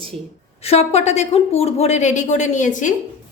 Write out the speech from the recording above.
সব কটা দেখুন পুর ভরে রেডি করে নিয়েছি।